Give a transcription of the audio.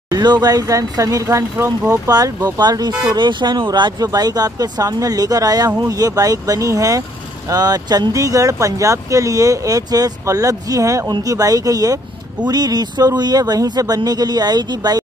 Hello guys, I am Sameer Khan from Bhopal, Bhopal restoration. और आज जो bike आपके सामने लेकर आया हूँ, ये बाइक बनी है चंडीगढ़ पंजाब के लिए। HS पलक जी हैं, उनकी बाइक है। ये पूरी रिस्टोर हुई है, वहीं से बनने के लिए आई थी बाइक।